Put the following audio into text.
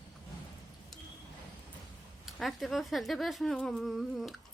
একটা করে সেলিব্রেশন।